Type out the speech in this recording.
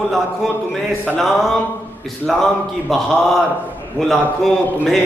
लाखों तुम्हें सलाम, इस्लाम की बहार हो लाखों तुम्हें।